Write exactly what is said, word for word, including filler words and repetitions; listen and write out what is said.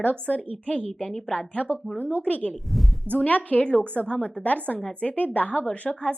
हडपसर इथेही त्यांनी प्राध्यापक म्हणून नोकरी केली. जुन्या खेड लोकसभा मतदारसंघाचे ते दहा वर्ष खासदार.